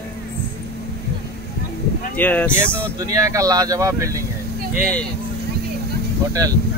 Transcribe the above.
Yes. ये तो दुनिया का लाजवाब बिल्डिंग है ये होटल।